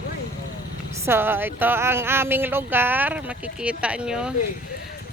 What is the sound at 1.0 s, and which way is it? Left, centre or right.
Speech, centre.